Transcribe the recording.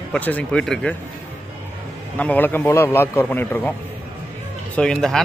Purchasing போயிட்டுருக்கு. நம்ம வழக்கம் போல் vlog cover பண்ணிகிட்ருக்கோம். ஸோ இந்த ஹேண்ட்